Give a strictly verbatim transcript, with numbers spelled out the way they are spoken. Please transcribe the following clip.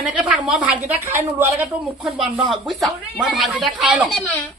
এনেকে থাক, মই ভাতকেইটা খাই নোলোৱালৈকে তোৰ মুখখন বন্ধ হওক, বুজিছা? মই ভাতকেইটা খাই লওঁ। মা।